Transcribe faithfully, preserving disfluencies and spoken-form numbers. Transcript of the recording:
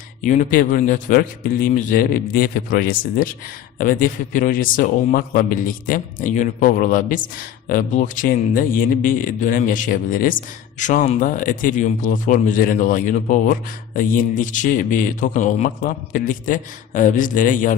Unipower Network bildiğimiz üzere bir DeFi projesidir. Ve DeFi projesi olmakla birlikte Unipower'la biz e, blockchain'de yeni bir dönem yaşayabiliriz. Şu anda Ethereum platform üzerinde olan Unipower e, yenilikçi bir token olmakla birlikte e, bizlere yardım.